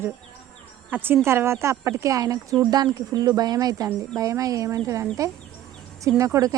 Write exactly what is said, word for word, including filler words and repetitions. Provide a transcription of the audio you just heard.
వచ్చిన తర్వాత అప్పటికే ఆయనకు చూడ్డానికి ఫుల్ భయం అవుతుంది. భయం అయ్యి ఏమంటాడంటే, చిన్న కొడుకు.